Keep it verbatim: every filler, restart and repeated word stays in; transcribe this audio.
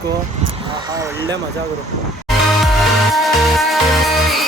ಆಹಾ, ಒಳ್ಳೆ ಮಜಾ ಗುರು.